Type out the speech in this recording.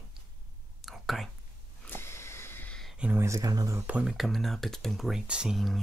Okay. Anyways, I got another appointment coming up. It's been great seeing you.